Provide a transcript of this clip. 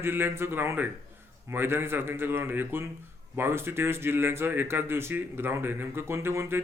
जिल्ह्यांचं ground आहे, मैदानी चाचणीचं ग्राउंड आहे. एकूण 22 ते 23 जिल्ह्यांचं एकाच दिवशी ग्राउंड आहे. नेमकं कोणते कोणते?